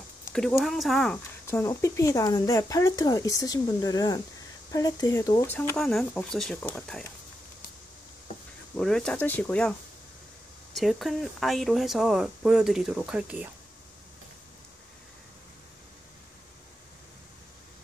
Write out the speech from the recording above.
그리고 항상 저는 OPP에다 하는데 팔레트가 있으신 분들은 팔레트 해도 상관은 없으실 것 같아요. 물을 짜주시고요. 제일 큰 아이로 해서 보여드리도록 할게요.